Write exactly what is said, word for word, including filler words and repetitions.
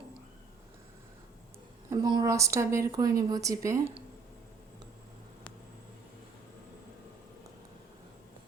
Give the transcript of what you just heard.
এবং রসটা বের করে নিব চিপে।